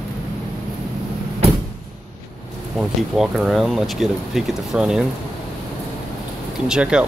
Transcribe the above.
Want to keep walking around, let you get a peek at the front end. You can check out